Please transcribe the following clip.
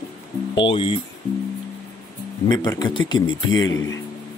Hoy me percaté que mi piel